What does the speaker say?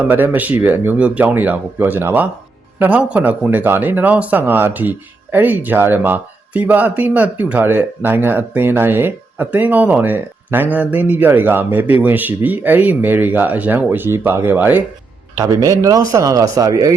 မတ်တည်းမရှိပဲအမျိုးမျိုးပြောင်းနေတာကိုပြောချင်တာပါ။2009ခုနှစ်ကနေ2015အထိအဲ့ဒီကြားထဲမှာ FIFA အသိအမှတ်ပြုထားတဲ့နိုင်ငံအသင်းတိုင်းရဲ့အသင်းခေါင်းဆောင်နဲ့နိုင်ငံအသင်းနည်းပြတွေကမဲပေးခွင့်ရှိပြီးအဲ့ဒီမဲတွေကအရမ်းကိုအရေးပါခဲ့ပါတယ်။ဒါပေမဲ့2015ကစပြီးအဲ့